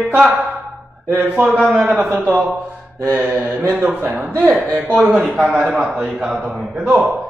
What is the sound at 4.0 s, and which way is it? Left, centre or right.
Speech, right.